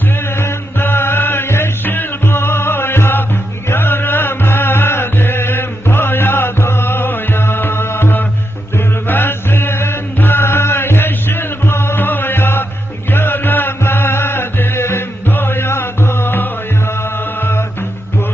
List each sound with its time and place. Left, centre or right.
0.3 s music: left
9.0 s chant: left
13.1 s music: left